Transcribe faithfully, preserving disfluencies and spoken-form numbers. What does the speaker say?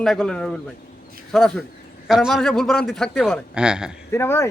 অন্যায় করলেন রবিউল ভাই সরাসরি, কারণ মানুষের ভুল ভ্রান্তি থাকতে পারে। হ্যাঁ হ্যাঁ। তাই না ভাই?